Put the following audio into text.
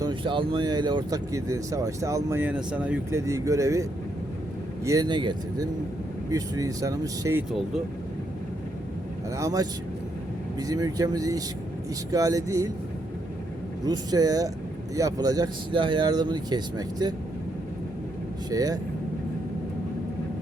Sonuçta Almanya ile ortak girdiğin savaşta Almanya'nın sana yüklediği görevi yerine getirdin. Bir sürü insanımız şehit oldu. Yani amaç bizim ülkemizi işgali değil, Rusya'ya yapılacak silah yardımını kesmekti. Şeye.